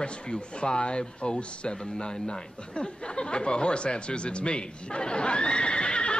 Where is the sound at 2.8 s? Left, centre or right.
Left.